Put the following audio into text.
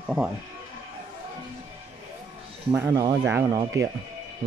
Có hỏi mã nó, giá của nó kia.